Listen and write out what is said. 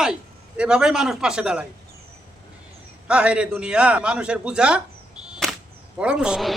এভাবেই মানুষ পাশে দাঁড়ায়। হ্যাঁ রে দুনিয়া, মানুষের বোঝা বড় মুশকিল।